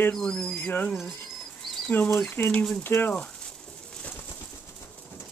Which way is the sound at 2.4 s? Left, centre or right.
Left.